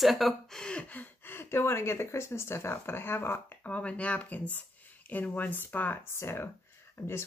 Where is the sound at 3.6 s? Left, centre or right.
Left.